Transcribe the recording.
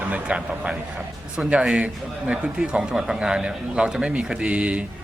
ดำเนินการต่อไปครับ ส่วนใหญ่ในพื้นที่ของจังหวัดพังงาเนี่ยเราจะไม่มีคดี